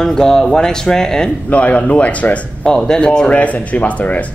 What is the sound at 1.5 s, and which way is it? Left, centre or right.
Speech, left.